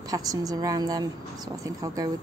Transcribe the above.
patterns around them, so I think I'll go with